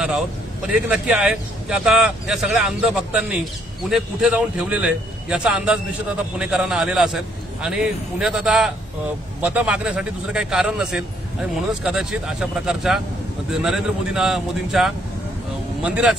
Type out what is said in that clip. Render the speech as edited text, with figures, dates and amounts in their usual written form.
आहोत. पण एक नक्की आहे की आता या सगळ्या अंधभक्तांनी पुणे कुठे जाऊन ठेवलेलं आहे याचा अंदाज निश्चित आता पुणेकरांना आलेला असेल आणि पुण्यात आता मतं मागण्यासाठी दुसरं काही कारण नसेल आणि म्हणूनच कदाचित अशा प्रकारच्या नरेंद्र मोदींच्या मंदिराचं.